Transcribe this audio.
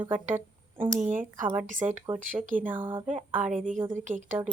কার্ডটা নিয়ে খাবার ডিসাইড করছে কি নেওয়া হবে। আর এদিকে ওদের কেকটাও।